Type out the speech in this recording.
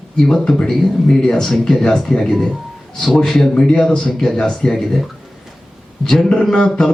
ಇವತ್ತು ಬಿಡಿ, ಮೀಡಿಯಾ ಸಂಖ್ಯೆ ಜಾಸ್ತಿ ಆಗಿದೆ, ಸೋಷಿಯಲ್ ಮೀಡಿಯಾದ ಸಂಖ್ಯೆ ಜಾಸ್ತಿ ಆಗಿದೆ, ಜನರನ್ನ.